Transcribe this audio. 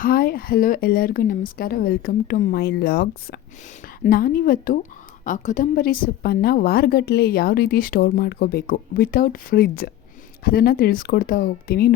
Hi, hello, ಎಲ್ಲರಿಗೂ ನಮಸ್ಕಾರ. Welcome to my vlogs. ನಾನಿವತ್ತು ಕೊತ್ತಂಬರಿ ಸೊಪ್ಪನ್ನು ವಾರಗಟ್ಟಲೆ ಯಾವ ರೀತಿ ಸ್ಟೋರ್ ಮಾಡ್ಕೋಬೇಕು ವಿತೌಟ್ ಫ್ರಿಡ್ಜ್, ಅದನ್ನು ತಿಳಿಸ್ಕೊಡ್ತಾ ಹೋಗ್ತೀನಿ.